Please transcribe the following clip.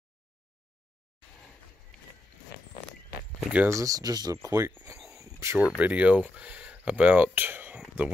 Hey guys, this is just a quick short video about the